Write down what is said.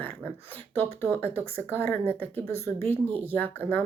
Тобто токсикари не такі безобідні, як нам.